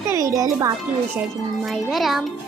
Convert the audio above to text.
അടുത്ത വീഡിയോയിൽ ബാക്കി വിശേഷങ്ങളുമായി വരാം.